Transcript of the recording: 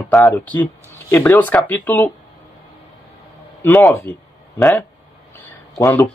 Aqui, Hebreus capítulo 9, né? Quando